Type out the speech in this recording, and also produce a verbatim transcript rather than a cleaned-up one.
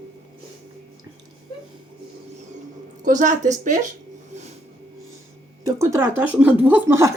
Коза, ти спиш? То котра, та, що на двох ногах.